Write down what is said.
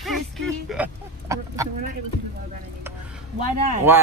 Crispy. So we're not able to do Logan anymore. Why not? Why?